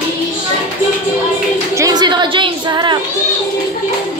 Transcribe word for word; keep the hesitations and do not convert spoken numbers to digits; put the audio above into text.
James, dito ka, James, sa harap.